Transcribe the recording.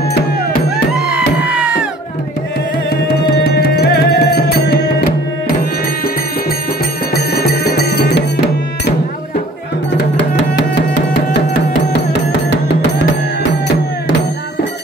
(no speech)